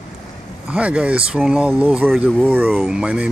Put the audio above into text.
Hi guys from all over the world, my name